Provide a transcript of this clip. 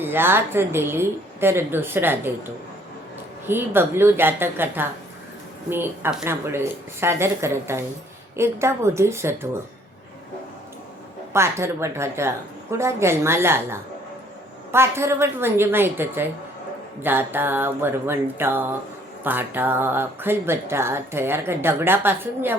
लाच दिली तर दुसरा देतो. ही बबलू जातक कथा मी आपणापुढे सादर करत आहे. एकदा बोधिसत्व पाथरवटाच्या कुडात जन्माला आला. पाथरवट म्हणजे माहीतच आहे, जाता वरवंटा पाटा खलबत्ता तयार दगडापासून ज्या.